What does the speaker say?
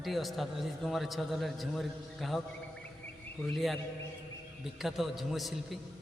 ওস্তাদ অজিত কুমারের দলের ঝুমুর গায়ক, পুরুলিয়ার বিখ্যাত ঝুমুর শিল্পী।